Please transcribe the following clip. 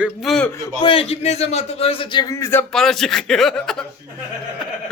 Bu ekip ne zaman toplanırsa cebimizden para çıkıyor.